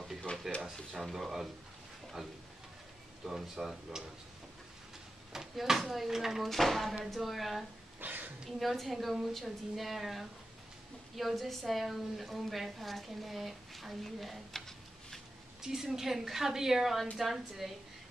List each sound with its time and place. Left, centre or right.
0.0 s a sound: centre
1.1 s a woman's voice: centre
3.3 s a woman's voice: centre
5.3 s a woman's voice: centre
8.0 s a sound: right
8.5 s a woman's voice: centre
15.6 s a woman's voice: centre